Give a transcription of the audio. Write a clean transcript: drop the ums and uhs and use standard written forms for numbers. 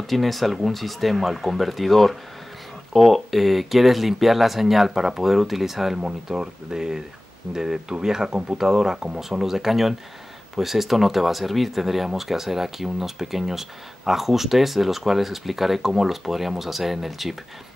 Tienes algún sistema, al convertidor, o quieres limpiar la señal para poder utilizar el monitor de tu vieja computadora, como son los de cañón, pues esto no te va a servir. Tendríamos que hacer aquí unos pequeños ajustes, de los cuales explicaré cómo los podríamos hacer en el chip.